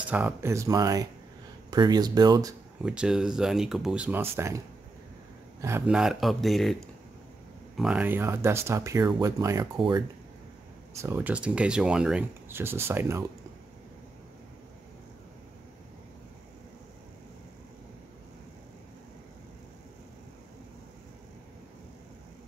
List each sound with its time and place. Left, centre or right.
0.1 s speech: centre
2.8 s speech: centre